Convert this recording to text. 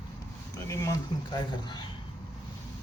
गरीब माणसानं काय करणार?